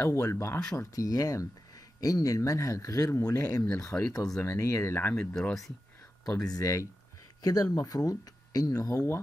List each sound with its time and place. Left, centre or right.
0.0 s speech: left
0.7 s speech: left
3.9 s speech: centre
4.4 s speech: left
5.1 s speech: centre
6.2 s speech: left